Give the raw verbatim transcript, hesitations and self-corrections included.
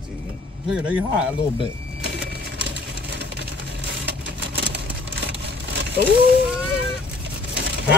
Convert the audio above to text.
Here, they hot a little bit. Ooh.